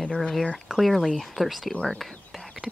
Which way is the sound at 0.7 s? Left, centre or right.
Centre.